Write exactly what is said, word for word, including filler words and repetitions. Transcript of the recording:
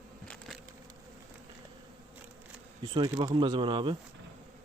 Bir sonraki bakım ne zaman abi?